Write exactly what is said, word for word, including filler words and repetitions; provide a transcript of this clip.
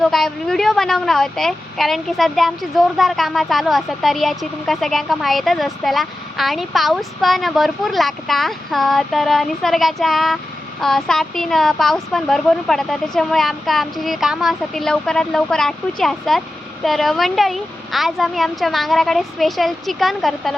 तो काय व्हिडिओ बनवूक ना होते, कारण की सध्या आमची जोरदार कामं चालू असतात तरियाची, तुमका सगळ्यांका माहीतच असतला. आणि पाऊस पण भरपूर लागता, तर निसर्गाच्या साथीन पाऊस पण भरभरून पडता, त्याच्यामुळे आमका आमची जी कामं असतात ती लवकरात लवकर आटपूची असतात. तर मंडळी, आज आम्ही आमच्या मांगराकडे स्पेशल चिकन करतलो.